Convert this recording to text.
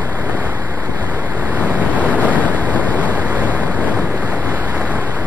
(no speech)